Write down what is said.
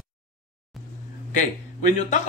Okay, when you talk